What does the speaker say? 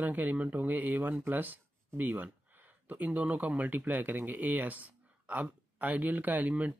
तरह के एलिमेंट होंगे a1 plus b1। तो इन दोनों का मल्टीप्लाई करेंगे AS। अब आइडियल का एलिमेंट।